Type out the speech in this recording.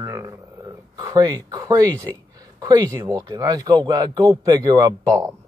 Crazy, crazy looking. I just go figure a bum.